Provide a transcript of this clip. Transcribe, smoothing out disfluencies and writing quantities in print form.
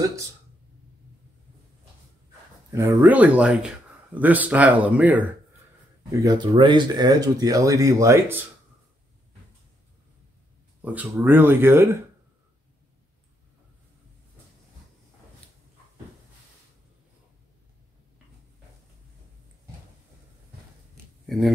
And I really like this style of mirror. You got the raised edge with the LED lights. Looks really good. And then